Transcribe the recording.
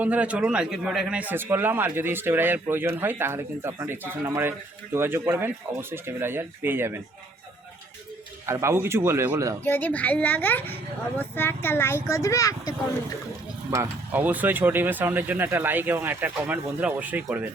বন্ধুরা চলুন আজকের ভিডিওটা এখানে শেষ করলাম। আর যদি স্টেবিলাইজার প্রয়োজন হয় তাহলে কিন্তু আপনার ডিসক্রিপশন নাম্বারে যোগাযোগ করবেন, অবশ্যই স্টেবিলাইজার পেয়ে যাবেন। আর বাবু কিছু বলবে, বলে দাও। যদি ভালো লাগে অবশ্যই একটা লাইক করে দেবে, একটা কমেন্ট করবে। বাহ, অবশ্যই ছোট টিমের সাউন্ডের জন্য একটা লাইক এবং একটা কমেন্ট বন্ধুরা অবশ্যই করবেন।